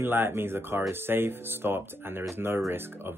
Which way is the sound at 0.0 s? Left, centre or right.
Right.